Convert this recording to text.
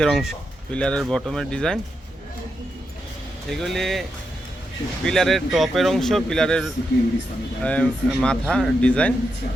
অংশ, পিলারের বটমের ডিজাইন। এগুলি পিলারের টপের অংশ, পিলারের মাথা ডিজাইন।